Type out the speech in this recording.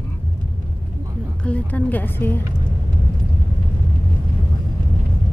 Kelihatan nggak sih?